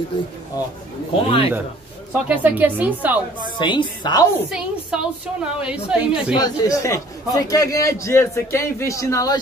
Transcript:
Ó, com lycra. Só que essa aqui é sem sal. Sem sal? Sensacional, é isso aí, minha gente. Fazer, gente. Você quer ganhar dinheiro, você quer investir na loja?